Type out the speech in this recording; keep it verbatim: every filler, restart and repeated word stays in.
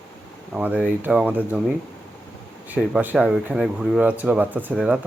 আমাদের এইটাও আমাদের জমি সেই পাশে, আর ওইখানে ঘুরে বেড়াচ্ছিলো বাচ্চা ছেলেরা।